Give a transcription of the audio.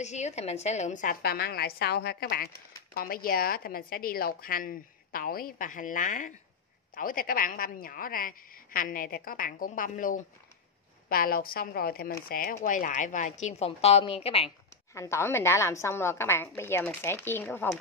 Xíu thì mình sẽ lượm sạch và mang lại sau ha các bạn. Còn bây giờ thì mình sẽ đi lột hành, tỏi và hành lá. Tỏi thì các bạn băm nhỏ ra, hành này thì các bạn cũng băm luôn. Và lột xong rồi thì mình sẽ quay lại và chiên phồng tôm nha các bạn. Hành tỏi mình đã làm xong rồi các bạn. Bây giờ mình sẽ chiên cái phồng.